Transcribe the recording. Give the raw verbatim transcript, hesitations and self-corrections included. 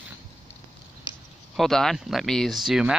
Hold on, let me zoom out.